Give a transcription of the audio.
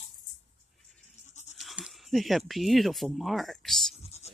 They got beautiful marks.